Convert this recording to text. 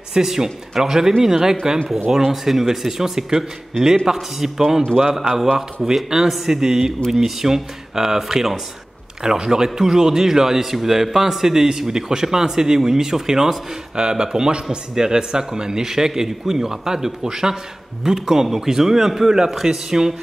Session. Alors j'avais mis une règle quand même pour relancer une nouvelle session, c'est que les participants doivent avoir trouvé un CDI ou une mission freelance. Alors je leur ai toujours dit, je leur ai dit si vous n'avez pas un CDI, si vous décrochez pas un CDI ou une mission freelance, pour moi je considérerais ça comme un échec et du coup il n'y aura pas de prochain bootcamp. Donc ils ont eu un peu la pression.